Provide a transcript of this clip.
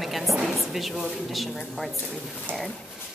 Against these visual condition reports that we've prepared.